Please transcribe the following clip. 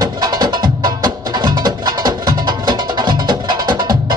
(no speech)